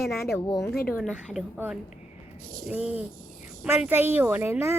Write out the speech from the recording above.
นะ เดี๋ยววงให้ดูนะคะทุกคน นี่ มันจะอยู่ในหน้า